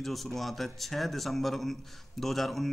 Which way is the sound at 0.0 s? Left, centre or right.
Centre.